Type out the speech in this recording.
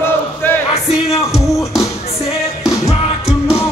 I seen a who said rock and roll.